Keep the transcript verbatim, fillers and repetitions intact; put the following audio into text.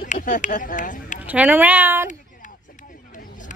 Turn around.